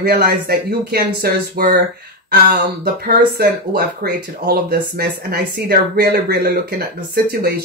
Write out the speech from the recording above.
Realize that you Cancers were the person who have created all of this mess. And I see they're really, really looking at the situation.